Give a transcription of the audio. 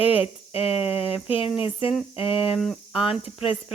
Evet, Fairiness'in antiperspirant.